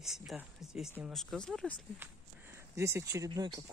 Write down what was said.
Да, здесь немножко заросли. Здесь очередной какой.